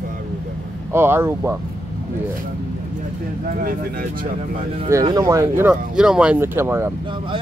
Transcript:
Oh, Aruba. Yeah. Live in a chop life. Yeah, you don't mind the camera.